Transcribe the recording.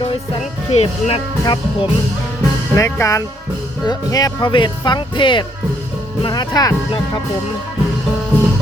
โดยสังเขปนะครับผม ในการ แห่พระเวทฟังเทศน์ มหาชาตินะครับผม